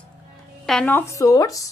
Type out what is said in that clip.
Ten of Swords.